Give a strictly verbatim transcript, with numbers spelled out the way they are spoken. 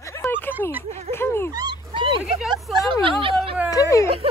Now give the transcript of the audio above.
Come here, come here, come here. Look at got slobber all over. Come here.